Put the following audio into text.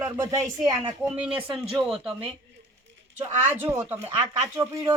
બધાય છે. આના કોમ્બિનેશન જુઓ તમે. જો આ જુઓ તમે, આ કાચો પીળો.